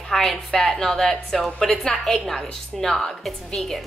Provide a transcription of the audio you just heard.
High in fat and all that, so, but it's not eggnog, it's just nog. It's vegan.